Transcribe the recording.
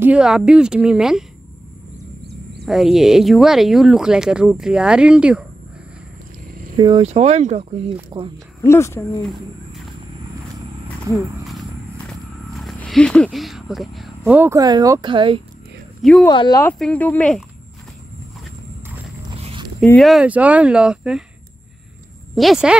You abused me, man. You look like a rude tree, aren't you? Yes, I'm talking, you can't understand me. You. Okay. You are laughing to me. Yes, I'm laughing. Yes, I